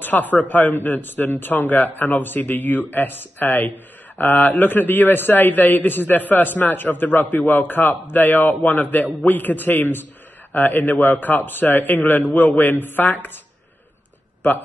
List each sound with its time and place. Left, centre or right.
0.0 s a man's voice: left